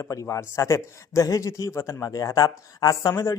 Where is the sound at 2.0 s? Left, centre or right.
Left.